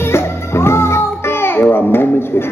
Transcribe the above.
There are moments which